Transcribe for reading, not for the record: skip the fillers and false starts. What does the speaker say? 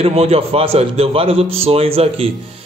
Mão de alface, ó, ele deu várias opções aqui.